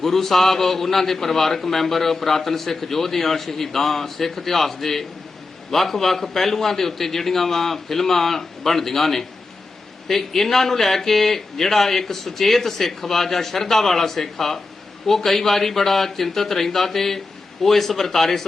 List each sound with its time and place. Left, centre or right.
0.0 s a man's voice: centre